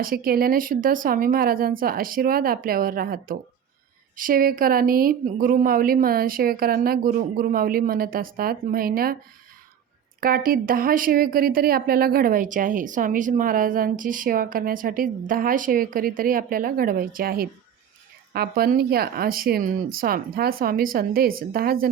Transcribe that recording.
असे केल्याने सुद्धा स्वामी महाराजांचा आशीर्वाद आपल्यावर राहतो. सेवेकरांनी गुरुमाऊली सेवेकरांना गुरुमाऊली म्हणत असतात. महिन्या काठी 10 सेवेकरी तरी आपल्याला घडवायचे आहे. स्वामी महाराजांची सेवा करण्यासाठी 10 सेवेकरी तरी आपल्याला घडवायचे आहेत. आपण हा स्वामी संदेश 10 जण.